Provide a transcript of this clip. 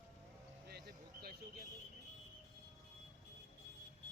तो ऐसे भूख कैसे हो गया था उसमें?